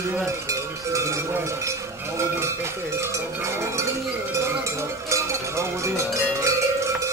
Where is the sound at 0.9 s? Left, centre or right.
Right.